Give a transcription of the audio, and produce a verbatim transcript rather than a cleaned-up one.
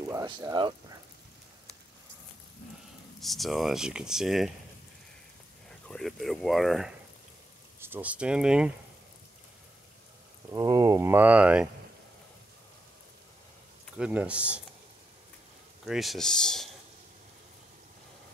Washed out. Still, as you can see, quite a bit of water still standing. Oh my goodness gracious.